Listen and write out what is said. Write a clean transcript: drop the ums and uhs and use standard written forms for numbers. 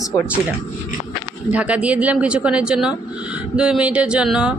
করছি না। ঢাকা দিয়ে দিলাম কিছুক্ষণের জন্য, 2 মিনিটের জন্য।